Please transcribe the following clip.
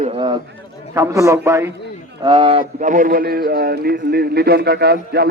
শামসুল হক ভাই, গাবরবালি লিটন কাকা।